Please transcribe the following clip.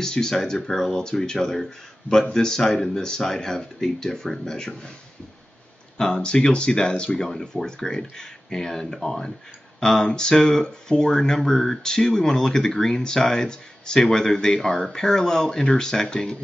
Two sides are parallel to each other, but this side and this side have a different measurement. So you'll see that as we go into fourth grade and on. So for number 2, we want to look at the green sides, say whether they are parallel, intersecting,